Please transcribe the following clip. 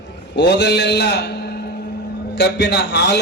ಓದಲ್ಲೆಲ್ಲ ಕಬ್ಬಿನ ಹಾಲು.